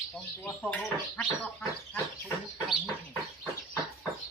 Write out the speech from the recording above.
สองตัวสองโล หัดก็หัด หัด สมมุติ สมมุตินี่